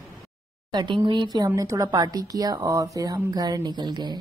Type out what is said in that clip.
Cutting हुई, फिर हमने थोड़ा पार्टी किया और फिर हम घर निकल गए।